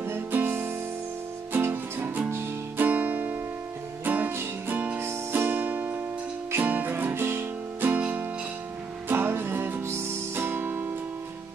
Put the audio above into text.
Lips can touch and your cheeks can brush. Our lips.